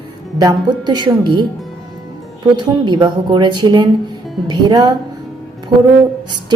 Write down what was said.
দাম্পত্য সঙ্গী প্রথম বিবাহ করেছিলেন ভেরা।